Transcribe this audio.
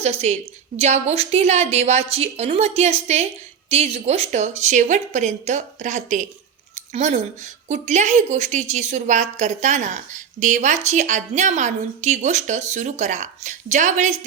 असेल. ज्या गोष्टीला देवाची अनुमती असते तीच गोष्ट शेवटपर्यंत राहते. म्हणून कुठल्याही गोष्टीची सुरुवात करताना देवाची आज्ञा मानून ती गोष्ट सुरू करा. ज्यावेळेस.